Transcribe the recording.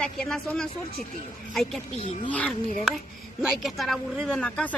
Aquí en la zona sur, chiquillo, hay que pijinear, mire, ve. No hay que estar aburrido en la casa.